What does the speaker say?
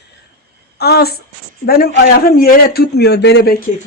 Az benim ayağım yere tutmuyor böyle bir kek.